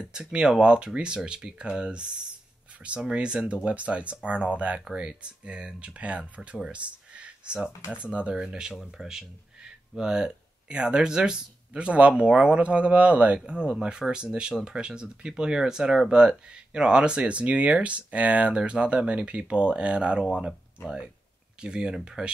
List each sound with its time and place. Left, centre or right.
0.1 s speech: centre
7.1 s a sound: centre
7.9 s speech: centre
21.5 s speech: centre